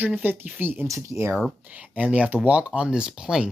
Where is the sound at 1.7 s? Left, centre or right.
Right.